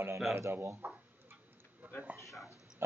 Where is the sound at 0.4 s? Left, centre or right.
Right.